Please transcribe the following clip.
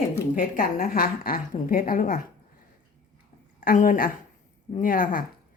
เห็นถุงเพชรกันนะคะอ่ะถุงเพชรอ่ะลูกอ่ะ อ่ะเงินอ่ะ เนี่ยแหละค่ะ